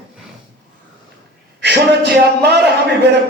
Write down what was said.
শুনেছি আল্লাহর হাবিবের।